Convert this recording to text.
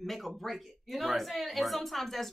make or break it. You know what I'm saying? And sometimes that's